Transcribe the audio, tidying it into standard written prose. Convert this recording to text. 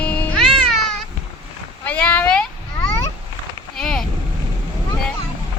મજા આવે? હે.